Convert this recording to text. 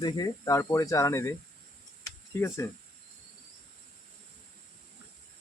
দেখে তারপরে চারা নেবে, ঠিক আছে।